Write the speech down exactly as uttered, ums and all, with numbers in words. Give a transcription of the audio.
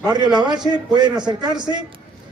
Barrio Lavalle, pueden acercarse.